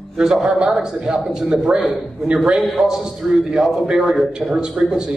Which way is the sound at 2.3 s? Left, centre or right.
Centre.